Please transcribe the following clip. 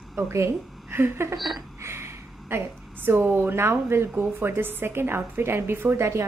Okay. Okay, so now we'll go for the second outfit, and before that you